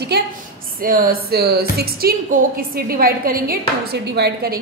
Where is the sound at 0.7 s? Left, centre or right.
Right.